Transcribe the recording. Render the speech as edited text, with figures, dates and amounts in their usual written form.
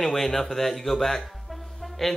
Anyway, enough of that. You go back and